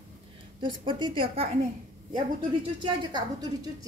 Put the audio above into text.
Tuh seperti itu ya kak ini. Ya butuh dicuci aja kak, butuh dicuci.